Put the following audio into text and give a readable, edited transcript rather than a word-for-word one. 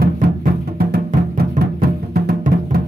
(no speech)